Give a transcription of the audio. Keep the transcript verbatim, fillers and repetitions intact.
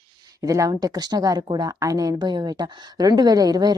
ఇదిలా ఉంటే కృష్ణ గారు కూడా ఆయన ఎనభై ఏట రెండు వేల ఇరవై.